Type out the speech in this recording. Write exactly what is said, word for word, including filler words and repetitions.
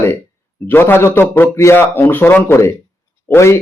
যথাযথ প্রক্রিয়া অনুসরণ করে ওই।